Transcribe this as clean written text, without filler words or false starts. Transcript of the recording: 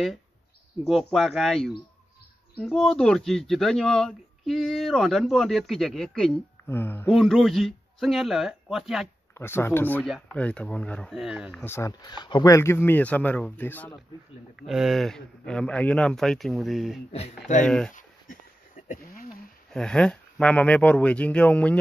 Ngokwa kaa yu, ngotorchi chito nyo kirondan bondet kicheke keny, kondochi sing'et le kotyach. Asante. Kiponoja. Hey, Tabon Karo. Asante. Ogwel, give me a summary of this. You know, I'm fighting with the time. Mama, meborwech inge ng'weny.